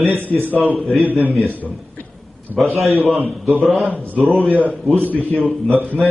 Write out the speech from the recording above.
Хмельницький став рідним містом. Бажаю вам добра, здоров'я, успіхів, натхнення.